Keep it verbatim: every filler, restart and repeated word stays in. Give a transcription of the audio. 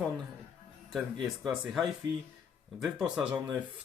Ten jest klasy hi-fi, wyposażony w